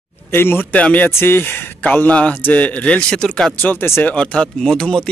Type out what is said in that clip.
এই মুহূর্তে আমি আছি কালনা যে রেল সেতুর কাজ চলতেছে, অর্থাৎ মধুমতি।